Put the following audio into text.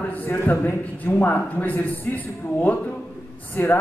Para dizer também que de um exercício para o outro será.